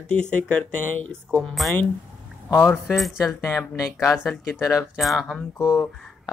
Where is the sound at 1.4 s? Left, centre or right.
Centre.